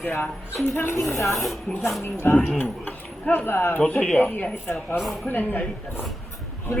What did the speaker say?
신상민가 김상민가 그가 롯데리아. 롯데리아 했다가 바로 그날 잘렸잖아.